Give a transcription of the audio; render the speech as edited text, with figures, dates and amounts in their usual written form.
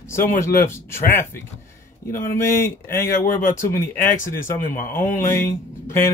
So much less traffic. You know what I mean? I ain't got to worry about too many accidents. I'm in my own lane, paying